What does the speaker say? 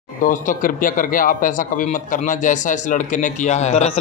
दोस्तों कृपया करके आप ऐसा कभी मत करना जैसा इस लड़के ने किया है। दरअसल।